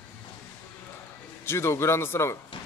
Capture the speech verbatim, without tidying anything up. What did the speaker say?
柔道グランドスラム。